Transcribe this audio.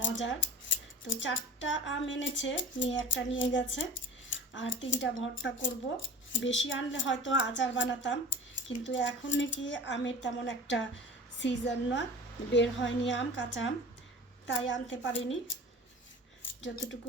মজার। তো 4টা আম এনেছে, নিয়ে একটা নিয়ে গেছে, আর 3টা ভর্তা করব। বেশি আনলে হয়তো আচার বানাতাম, কিন্তু এখন নাকি আমের তেমন একটা সিজন না, বের হয়নি আম, কাঁচা আম, তাই আনতে পারিনি। যতটুকু।